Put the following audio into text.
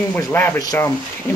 Was lavish some.